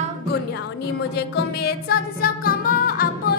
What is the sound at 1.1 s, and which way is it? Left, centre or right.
Music, left.